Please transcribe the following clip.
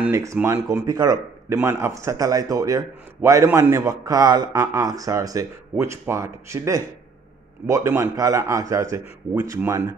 Next man come pick her up. The man have satellite out there. Why the man never call and ask her say which part she there? But the man call and ask her say which man.